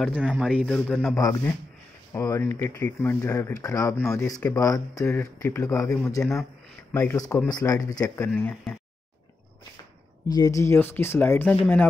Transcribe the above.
जो है हमारी इधर उधर ना भाग जाएँ और इनके ट्रीटमेंट जो है फिर ख़राब ना हो जाए। इसके बाद ट्रिप लगा के मुझे ना माइक्रोस्कोप में स्लाइड्स भी चेक करनी है। ये जी ये उसकी स्लाइड्स हैं जो मैंने।